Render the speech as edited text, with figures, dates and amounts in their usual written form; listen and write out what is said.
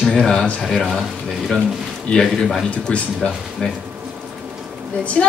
해라, 잘해라, 네, 이런 이야기를 많이 듣고 있습니다. 네. 네, 친한.